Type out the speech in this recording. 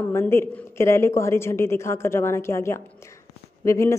मंदिर की रैली को हरी झंडी दिखाकर रवाना किया गया। विभिन्न।